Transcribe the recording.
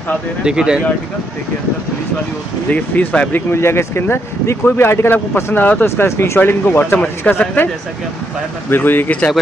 देखिए आर्टिकल, देखिए अंदर फ्लीस वाली होती है। देखिए फ्लीस फैब्रिक मिल जाएगा इसके अंदर। देखिए कोई भी आर्टिकल आपको पसंद आ रहा हो तो इसका स्क्रीनशॉट इनको व्हाट्सएप मैसेज कर सकते हैं। जैसा कि हम बिल्कुल ये किस टाइप का।